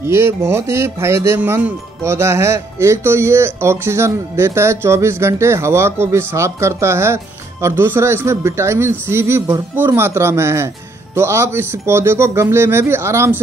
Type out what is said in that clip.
ये बहुत ही फायदेमंद पौधा है। एक तो ये ऑक्सीजन देता है 24 घंटे, हवा को भी साफ करता है और दूसरा इसमें विटामिन सी भी भरपूर मात्रा में है। तो आप इस पौधे को गमले में भी आराम से।